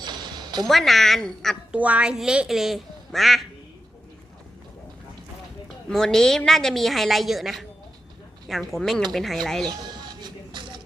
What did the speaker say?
ผมว่านานอัดตัวเละเลย มา โหมดนี้น่าจะมีไฮไลท์เยอะนะ อย่างผมแม่งยังเป็นไฮไลท์เลย